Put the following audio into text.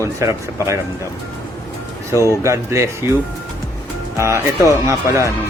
Ang sarap sa pakiramdam. So, God bless you. Ito nga pala, no,